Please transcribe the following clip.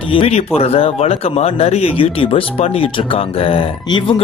Video போறத வழக்கமா நிறைய யூடியூபர்ஸ் பண்ணிட்டு இருக்காங்க. இவங்க.